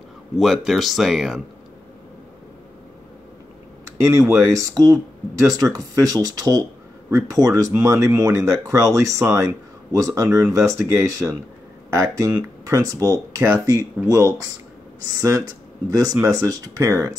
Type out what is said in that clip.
what they're saying. Anyway, school district officials told reporters Monday morning that Crowley's sign was under investigation. Acting Principal Kathy Wilkes sent this message to parents.